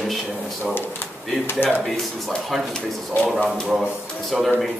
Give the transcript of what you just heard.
Mission, and so they have bases, like hundreds of bases all around the world. And so their main